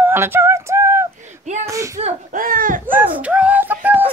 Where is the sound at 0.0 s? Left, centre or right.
Right.